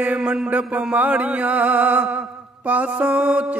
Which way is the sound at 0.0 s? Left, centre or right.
Right.